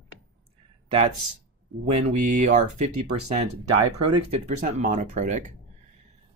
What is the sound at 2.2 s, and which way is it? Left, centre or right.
Speech, right.